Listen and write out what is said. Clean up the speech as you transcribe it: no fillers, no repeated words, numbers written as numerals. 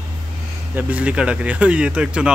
या बिजली कड़क रही है। ये तो एक चुनाव।